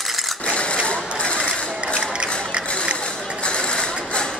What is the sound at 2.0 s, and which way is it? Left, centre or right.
Music, right.